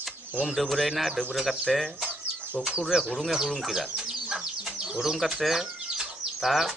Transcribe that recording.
ᱩᱢ ᱰᱟᱹᱵᱽᱨᱟᱹᱭᱮᱱᱟ᱾ ᱰᱟᱹᱵᱽᱨᱟᱹ ᱠᱟᱛᱮ ᱯᱩᱠᱷᱩᱨ ᱨᱮ ᱦᱩᱲᱩᱝ ᱮ ᱦᱩᱲᱩᱝ ᱠᱮᱫᱟ᱾ ᱦᱩᱲᱩᱝ ᱠᱟᱛᱮ ᱛᱟ।